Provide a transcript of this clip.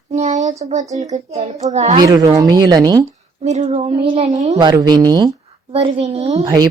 న్యాయాధిపతులకు తెలుపగా, వీరు రోమీయులని, వీరు రోమీయులని వారు విని వారు విని.